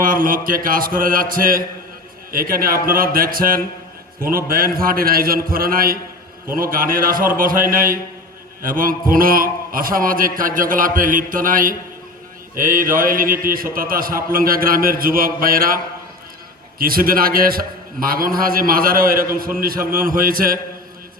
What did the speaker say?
লক্ষ্যে কাজ করে যাচ্ছে। এখানে আপনারা দেখছেন কোনো ব্যান্ড পার্টির আয়োজন করে নাই, কোনো গানের আসর বসায় নাই এবং কোনো অসামাজিক কার্যকলাপে লিপ্ত নাই। এই রয়্যাল ইউনিটি সততা সাপলঙ্গা গ্রামের যুবক ভাইয়েরা কিছুদিন আগে মাগন হাজি মাজারেও এরকম সুন্নি সম্মেলন হয়েছে।